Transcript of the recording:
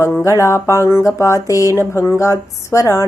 मङ्गलापाङ्गपातेन भङ्गात् स्वराणां।